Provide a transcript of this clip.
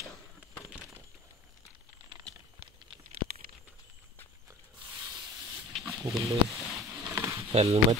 ഇതിൽ ഹെൽമെറ്റ്.